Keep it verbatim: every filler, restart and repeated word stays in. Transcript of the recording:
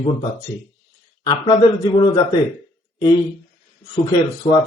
জীবন পাচ্ছি। আপনাদের জীবনও যাতে এই সুখের ছোঁয়া।